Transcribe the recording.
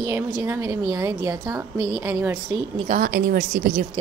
ये मुझे ना मेरे मियाँ ने दिया था, मेरी एनिवर्सरी, निकाह एनिवर्सरी पे गिफ्ट।